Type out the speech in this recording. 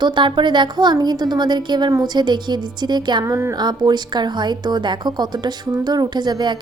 তো তারপরে দেখো আমি কিন্তু তোমাদেরকে এবার মুছে দেখিয়ে দিচ্ছি যে কেমন পরিষ্কার হয়। তো দেখো কতটা সুন্দর উঠে যাবে।